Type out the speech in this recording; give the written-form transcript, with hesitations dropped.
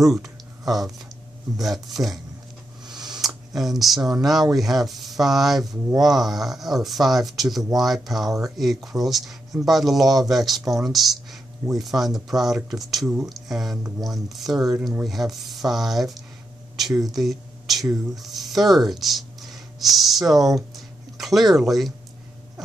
Root of that thing. And so now we have 5y, or 5 to the y power equals, and by the law of exponents, we find the product of 2 and 1/3, and we have 5 to the 2/3. So clearly,